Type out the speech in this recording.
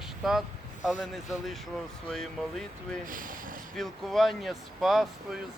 Штат, але не залишував свої молитви, спілкування з паствою.